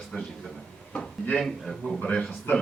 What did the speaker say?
Jî kirine. Yên ku bi rêxistin.